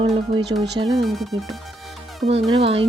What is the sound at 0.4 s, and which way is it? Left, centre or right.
Speech, right.